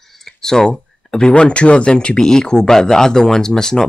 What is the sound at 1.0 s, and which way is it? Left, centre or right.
Speech, left.